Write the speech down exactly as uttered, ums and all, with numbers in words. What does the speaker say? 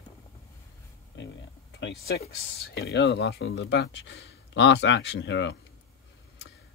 Here we go. twenty-six. Here we go, the last one of the batch. Last Action Hero.